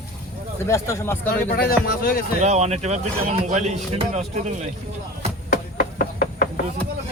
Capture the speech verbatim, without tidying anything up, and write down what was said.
ব্যস্ত আছে, মাছ কাটাই। পাঠাই দাও, মাছ হয়ে গেছে। ওরা অনেকটা ভাবছি আমার মোবাইলে স্ক্রিন নষ্ট হয়ে নাই।